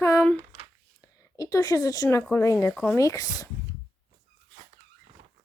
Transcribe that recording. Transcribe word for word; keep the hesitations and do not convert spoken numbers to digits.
I tu się zaczyna kolejny komiks.